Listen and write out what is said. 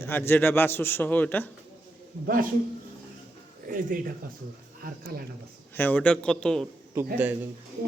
আর যেটা বাছুর সহ ওটা? বাছুর, এই যে এটা বাছুর আর কালাটা বাছুর। হ্যাঁ, ওটা কত টুক দেয়?